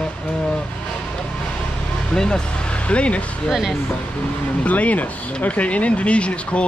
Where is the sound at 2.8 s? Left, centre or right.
Left.